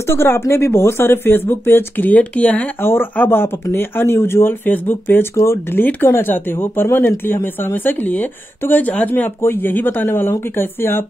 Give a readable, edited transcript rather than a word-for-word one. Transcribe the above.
दोस्तों अगर आपने भी बहुत सारे Facebook page create किया है और अब आप अपने unusual Facebook page को डिलीट करना चाहते हो परमानेंटली, हमेशा हमेशा के लिए, तो गाइज आज मैं आपको यही बताने वाला हूं कि कैसे आप